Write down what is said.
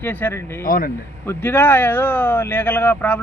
చేశారండి. అవునండి. కొద్దిగా ఏదో లీగల్గా ప్రాబ్లం.